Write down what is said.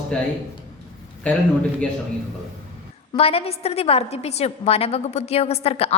പോസ്റ്റായി കരട് നോട്ടിഫിക്കേഷൻ ഇറങ്ങിയിട്ടുള്ളത്. വനവിസ്തൃതി വർദ്ധിപ്പിച്ചും വനവകുപ്പ് ഉദ്യോഗസ്ഥർക്ക്.